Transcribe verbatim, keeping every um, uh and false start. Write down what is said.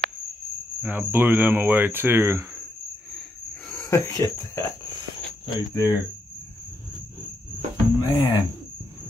And I blew them away too. Look at that right there. Man.